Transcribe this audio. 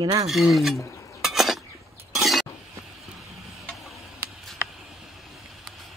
ना।